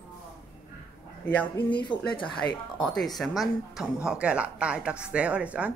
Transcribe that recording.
右邊呢幅咧就係我哋成班同學嘅嗱，大特寫，我哋成班。